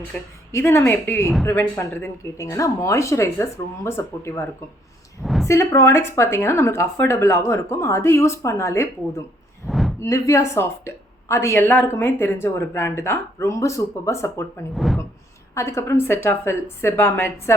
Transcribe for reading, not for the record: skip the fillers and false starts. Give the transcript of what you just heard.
இதை நம்ம எப்படி ப்ரிவெண்ட் பண்ணுறதுன்னு கேட்டிங்கன்னா, மாய்ஸ்சரைசர்ஸ் ரொம்ப சப்போர்ட்டிவாக இருக்கும். சில ப்ராடக்ட்ஸ் பார்த்தீங்கன்னா நம்மளுக்கு அஃபோர்டபுளாகவும் இருக்கும். அது யூஸ் பண்ணாலே போதும். நிவ்யா சாஃப்ட், அது எல்லாருக்குமே தெரிஞ்ச ஒரு பிராண்டு தான். ரொம்ப சூப்பராக சப்போர்ட் பண்ணி கொடுக்கும். அதுக்கப்புறம் செட்டாஃபில், செபாமெட்.